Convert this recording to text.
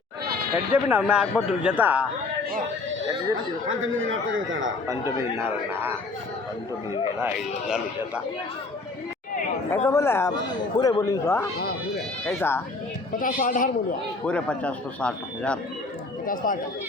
At చెప్పినా మేకపోతులు జత? ఎట్ చెప్పి? 19.5 19.5 19,500 జత. कैसा बोले पूरे बोलिंग? कैसा? 50 60 बोलो। पूरे 50 को 60,000। 50 60।